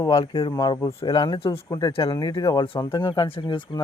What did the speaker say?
వాల్కేరు marbles ఇలా అన్ని చూసుకుంటే చాలా నీట్గా వాళ్ళు సొంతంగా కన్స్ట్రక్షన్ చేసుకున్నారు.